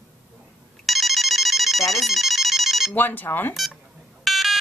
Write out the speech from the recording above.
That is one tone.